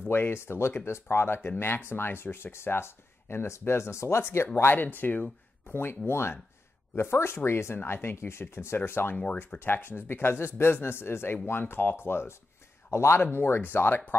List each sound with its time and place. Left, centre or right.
0.1 s speech: left
4.2 s speech: left
4.7 s speech: left
9.1 s speech: left
9.6 s speech: left
12.9 s speech: left
13.2 s speech: left